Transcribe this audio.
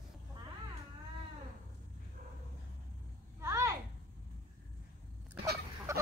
Mẹ ơi.